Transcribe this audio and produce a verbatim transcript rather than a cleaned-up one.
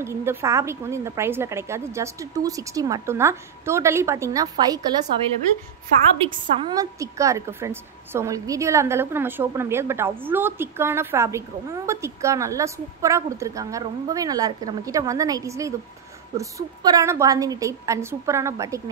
இந்த ஃபேப்ரிக் வந்து இந்த ப்ரைஸில் கிடைக்காது. Just two sixty மட்டும்தான். டோட்டலி பார்த்தீங்கன்னா five colours available. Fabric செம்ம திக்காக இருக்குது ஃப்ரெண்ட்ஸ். ஸோ உங்களுக்கு வீடியோவில் அந்தளவுக்கு நம்ம ஷோ பண்ண முடியாது. பட் அவ்வளோ திக்கான ஃபேப்ரிக், ரொம்ப திக்காக நல்லா சூப்பராக கொடுத்துருக்காங்க. ரொம்பவே நல்லா இருக்குது. நம்மக்கிட்ட வந்த நைட்டிஸ்லேயே இது ஒரு சூப்பரான பாந்தினி டைப் அண்ட் சூப்பரான பட்டிக்.